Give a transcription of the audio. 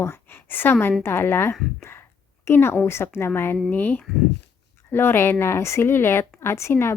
Samantala, kinausap naman ni Lorena si Lilet at sinabi